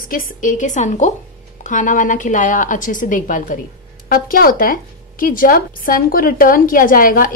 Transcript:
उसके ए के सन को खाना वाना खिलाया, अच्छे से देखभाल करी। अब क्या होता है कि जब सन को रिटर्न किया जाएगा।